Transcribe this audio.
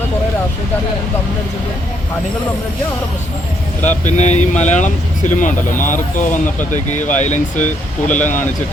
കുറേ രാഷ്ട്രീയക്കാർ തമ്മിലടിച്ചിട്ട് അണികൾ തമ്മിലടിക്കാൻ അവരുടെ പ്രശ്നം. എടാ, പിന്നെ ഈ മലയാളം സിനിമ ഉണ്ടല്ലോ, മാർക്കോ വന്നപ്പോഴത്തേക്ക് വയലൻസ് കൂടുതൽ കാണിച്ചിട്ട്.